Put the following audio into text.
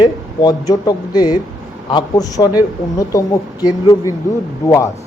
পর্যটকদের আকর্ষণের অন্যতম কেন্দ্রবিন্দু ডুয়ার্স।